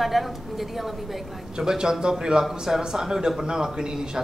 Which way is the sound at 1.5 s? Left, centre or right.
Right.